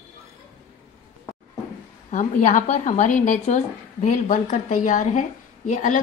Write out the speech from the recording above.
हम यहाँ पर हमारी नेचोज भेल बनकर तैयार है। ये अलग।